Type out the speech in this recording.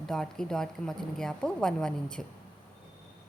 డాట్కి డాట్కి మధ్యన gap 1 1 inch.